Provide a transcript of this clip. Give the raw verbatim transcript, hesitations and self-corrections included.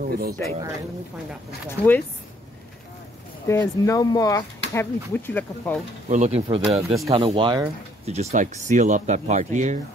Those are. All right, let me find out. Twist. There's no more heavy. What you looking for? We're looking for the this kind of wire to just like seal up that part here.